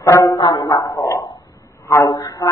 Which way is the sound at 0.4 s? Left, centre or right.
Left.